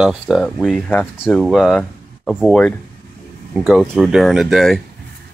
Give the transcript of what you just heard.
Stuff that we have to avoid and go through during the day.